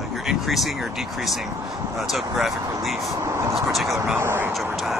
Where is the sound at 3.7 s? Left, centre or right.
Centre.